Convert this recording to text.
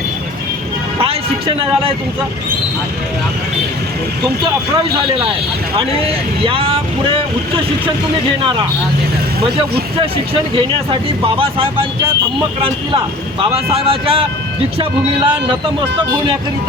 काय शिक्षण झालं आहे तुमचं? तुमचं 11वी झालेलं आहे आणि यापुढे उच्च शिक्षण तुम्ही घेणार आहात. म्हणजे उच्च शिक्षण घेण्यासाठी बाबासाहेबांच्या धम्मक्रांतीला, बाबासाहेबांच्या दीक्षाभूमीला नतमस्तक होण्याकरिता.